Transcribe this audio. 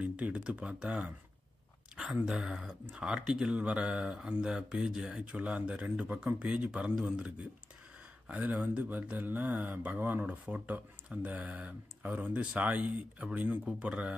அப்படின்ட்டு எடுத்து பார்த்தா அந்த ஆர்டிக்கிள் வர அந்த பேஜ் ஆக்சுவலாக அந்த ரெண்டு பக்கம் பேஜ் பறந்து வந்திருக்கு. அதில் வந்து பார்த்தோன்னா பகவானோட ஃபோட்டோ, அந்த அவர் வந்து சாய் அப்படின்னு கூப்பிட்ற.